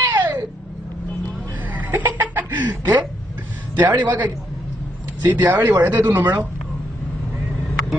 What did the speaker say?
¿Qué? Te voy a averiguar que... Sí, te voy a averiguar. Este es tu número.